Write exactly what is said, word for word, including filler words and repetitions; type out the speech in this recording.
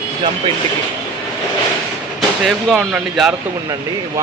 Jump ఇంటికి. సేఫ్గా ఉండండి, జాగ్రత్తగా ఉండండి.